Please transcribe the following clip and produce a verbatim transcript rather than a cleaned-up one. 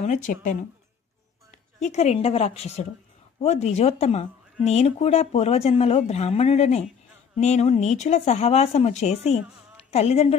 చెప్పెను. ఇక రెండవ రాక్షసుడు, ఓ ద్విజోత్తమ, నేను కూడా పూర్వజన్మలో బ్రాహ్మణుడనే. నేను నీచుల సహవాసము చేసి తల్లిదండ్రుల